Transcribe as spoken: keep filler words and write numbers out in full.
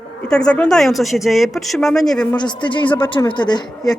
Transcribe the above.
I tak zaglądają, co się dzieje. Potrzymamy, nie wiem, może z tydzień, zobaczymy wtedy, jak.